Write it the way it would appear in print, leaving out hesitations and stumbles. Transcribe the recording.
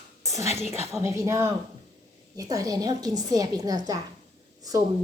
สวัสดีค่ะพ่อแม่พี่น้อง ยายต้อยได้แนวกินแซ่บอีกแล้วจ้ะ ส้ม